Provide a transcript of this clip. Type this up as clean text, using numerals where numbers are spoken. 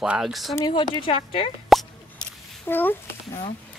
Flags. Let me hold your tractor? No. No.